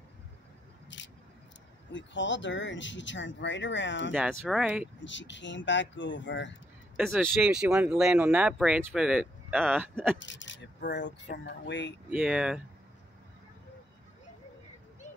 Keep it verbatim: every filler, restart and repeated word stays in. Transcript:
We called her and she turned right around. That's right. And she came back over. It's a shame she wanted to land on that branch, but it, uh... It broke from her weight. Yeah.